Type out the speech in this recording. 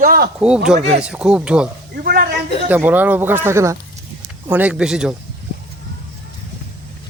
খুব জল বেড়েছে, খুব জল, যা বলার অবকাশ থাকে না, অনেক বেশি জল।